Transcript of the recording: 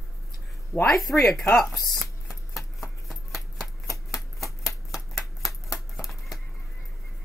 Why Three of Cups?